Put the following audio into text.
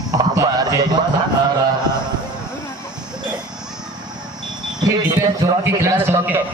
वहां पर जयपाल था और फिर डिफेंस जोन के खिलाड़ी के।